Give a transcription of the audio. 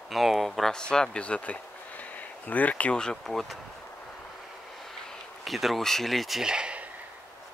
Нового образца, без этой дырки уже под гидроусилитель.